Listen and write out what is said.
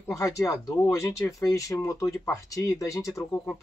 Com radiador, a gente fez motor de partida, a gente trocou.